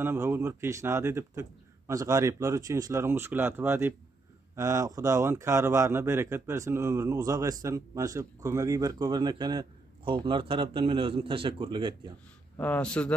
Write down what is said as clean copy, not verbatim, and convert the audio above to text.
Hem höwün bir pişnat edipdik. Mana şu garyplar üçin şularyň muşkulaty bar diýip, Hudawand kary baryna bereket bersin, ömrüni uzak etsin. Mana şu kömek iberip goýberen ekeni kowumlar tarapdan men özüm teşekkürlik etýän. Sizden.